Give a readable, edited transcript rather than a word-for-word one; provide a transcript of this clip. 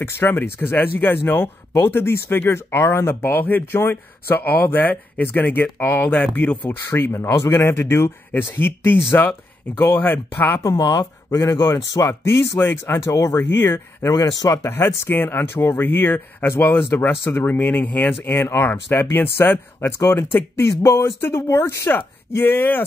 Extremities, because as you guys know, both of these figures are on the ball hip joint, so all that is going to get all that beautiful treatment. All we're going to have to do is heat these up and go ahead and pop them off. We're going to go ahead and swap these legs onto over here, and then we're going to swap the head scan onto over here, as well as the rest of the remaining hands and arms. That being said, let's go ahead and take these boys to the workshop. Yeah.